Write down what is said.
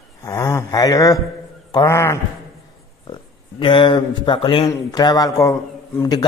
हाँ हेलो, कौन? ये क्लीन ट्रैवल को।